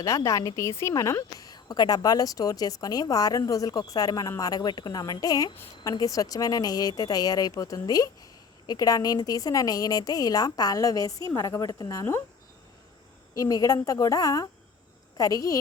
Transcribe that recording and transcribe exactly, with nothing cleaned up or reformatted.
కదా, దాన్ని తీసి మనం ఒక డబ్బాలో స్టోర్ చేసుకొని వారం రోజులకు ఒకసారి మనం మరగబెట్టుకున్నామంటే మనకి స్వచ్ఛమైన నెయ్యి అయితే తయారైపోతుంది. ఇక్కడ నేను తీసిన నెయ్యినైతే ఇలా ప్యాన్లో వేసి మరగబెడుతున్నాను. ఈ మిగడంతా కూడా కరిగి.